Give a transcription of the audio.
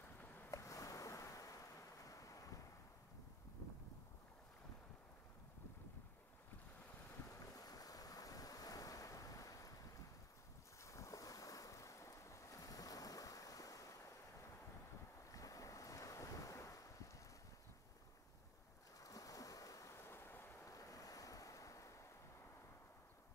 (no speech)